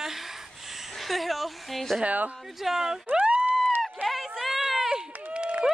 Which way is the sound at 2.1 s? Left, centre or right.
Right.